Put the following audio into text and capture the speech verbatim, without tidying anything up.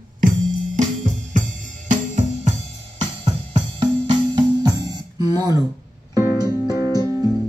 Mono.